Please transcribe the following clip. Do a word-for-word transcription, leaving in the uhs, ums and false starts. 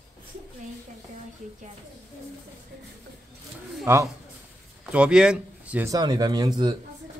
每一个都要学家。好，左边写上你的名字。